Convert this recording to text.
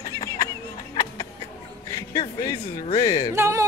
Your face is red. No more.